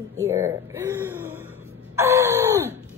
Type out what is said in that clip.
Here. Ah!